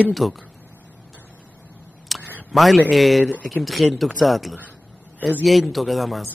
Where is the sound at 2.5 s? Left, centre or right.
Centre.